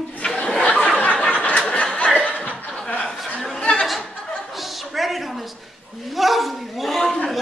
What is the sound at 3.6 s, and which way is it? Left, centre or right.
Music, left.